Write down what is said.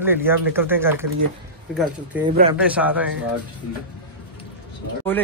ले लिया, अब निकलते हैं घर के लिए, फिर घर चलते हैं। इब्राहिम भाई साथ आए हैं। बोले।